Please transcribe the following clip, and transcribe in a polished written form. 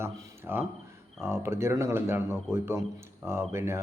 ആ പ്രചരണങ്ങൾ എന്താണെന്ന് നോക്കൂ. ഇപ്പം പിന്നെ.